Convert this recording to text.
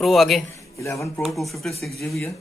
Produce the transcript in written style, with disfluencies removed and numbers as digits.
Pro आगे। 11 pro 256 GB है।